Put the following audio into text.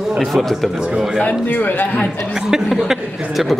He flipped it to Let's go, yeah. I knew it. I just knew it. Typical.